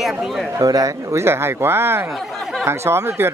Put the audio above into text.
Ở đấy, úi giời hay quá. Hàng xóm thì tuyệt.